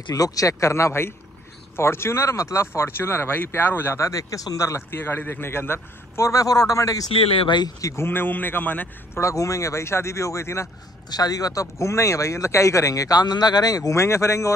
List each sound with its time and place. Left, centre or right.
0.1 s a man's voice: left
4.9 s a man's voice: left
7.3 s speech: left
7.8 s a man's voice: left
9.2 s a man's voice: left
11.1 s speech: left
13.9 s a man's voice: left